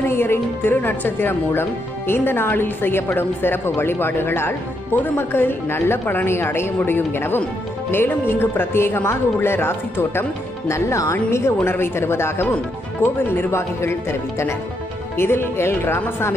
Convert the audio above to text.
ஆஞ்சநேயரின் திருநட்சத்திரம் மூலம் இந்த நாளில் செய்யப்படும் சிறப்பு வழிபாடுகளால் பொதுமக்கள் நல்ல பலனை அடைய முடியும் எனவும், மேலும் இங்கு பிரத்யேகமாக உள்ள ராசி தோட்டம் நல்ல ஆன்மீக உணர்வை தருவதாகவும் கோவில் நிர்வாகிகள் தெரிவித்தனர். இதில் எல். ராமசாமி.